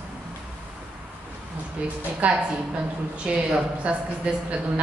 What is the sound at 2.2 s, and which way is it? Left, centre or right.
A woman's voice, right.